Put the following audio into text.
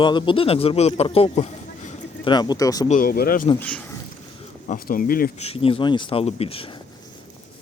Будинок, зробили парковку. Треба бути особливо обережним, що автомобілів в пішохідній зоні стало більше.